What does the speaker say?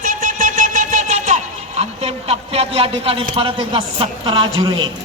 अंतिम टप्प्यात या ठिकाणी परत एकदा 17-01.